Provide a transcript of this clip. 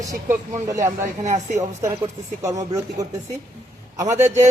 শিক্ষক মন্ডলী আমরা এখানে আছি, অবস্থান করতেছি, কর্মবিরতি করতেছি। আমাদের যে